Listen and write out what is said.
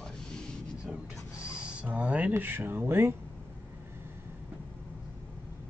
Slide these over to the side, shall we?